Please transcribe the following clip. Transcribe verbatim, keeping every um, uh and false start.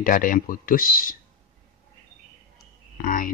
Tidak ada yang putus. Nah,